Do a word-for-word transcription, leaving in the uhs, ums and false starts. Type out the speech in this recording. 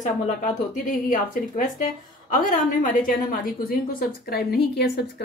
साथ मुलाकात होती रहेगी। आपसे रिक्वेस्ट है, अगर आपने हमारे चैनल माजी कुजीन को सब्सक्राइब नहीं किया, सब्सक्राइब।